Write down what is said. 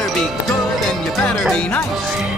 Be good and you better be nice.